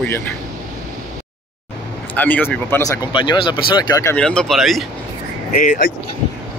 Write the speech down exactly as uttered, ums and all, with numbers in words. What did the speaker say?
Muy bien. Amigos, mi papá nos acompañó, es la persona que va caminando por ahí. Eh, ay.